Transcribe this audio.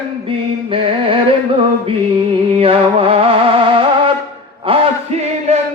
দিনের নবী আমার, আসিলেন।